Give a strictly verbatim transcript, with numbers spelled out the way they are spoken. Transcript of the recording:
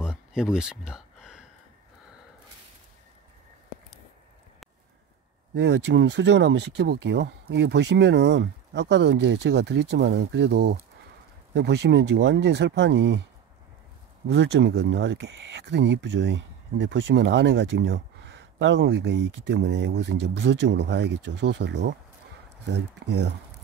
해보겠습니다. 네, 지금 수정을 한번 시켜볼게요. 이게 보시면은 아까도 이제 제가 드렸지만은 그래도 보시면 지금 완전히 설판이 무설점이거든요. 아주 깨끗하게 이쁘죠. 근데 보시면 안에가 지금요 빨간 게 있기 때문에 여기서 이제 무설점으로 봐야겠죠. 소설로. 그래서 예.